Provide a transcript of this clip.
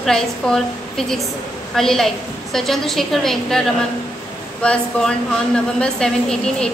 Prize for Physics. Early life. Sir Chandrasekhar Venkata Raman was born on November 7, 1880.